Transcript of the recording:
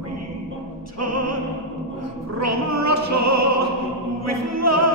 Return from Russia with love.